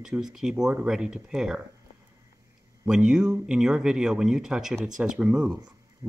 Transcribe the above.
Bluetooth keyboard ready to pair. When you, in your video, when you touch it, it says remove.